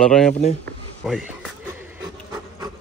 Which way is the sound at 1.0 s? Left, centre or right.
Centre.